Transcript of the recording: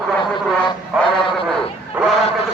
রহমতুল্লাহ।